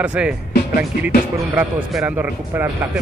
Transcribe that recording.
Tranquilitos por un rato esperando recuperar la